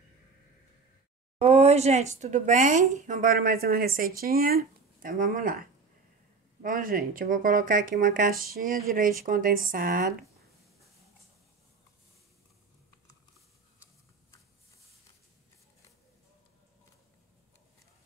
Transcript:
Oi, gente, tudo bem? Vamos embora mais uma receitinha? Então, vamos lá. Bom, gente, eu vou colocar aqui uma caixinha de leite condensado.